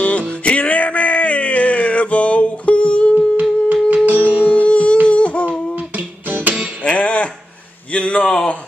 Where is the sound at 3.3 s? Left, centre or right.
Right.